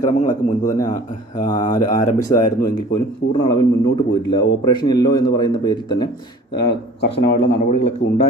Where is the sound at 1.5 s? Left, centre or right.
Centre.